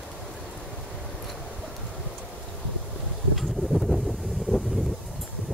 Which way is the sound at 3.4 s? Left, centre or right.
Centre.